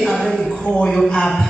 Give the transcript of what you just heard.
Abengekhoyo apha.